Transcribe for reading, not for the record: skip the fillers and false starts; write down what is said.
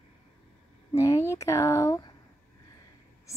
There you go.